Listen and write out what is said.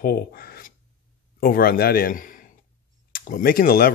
Pole over on that end. But making the lever.